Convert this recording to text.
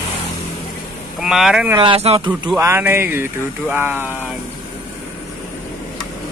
Kemarin ngelasno dudukane iki, dudukan.